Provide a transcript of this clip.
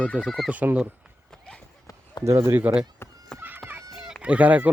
হইতেছে, কত সুন্দর দৌড়াদৌড়ি করে এখানে।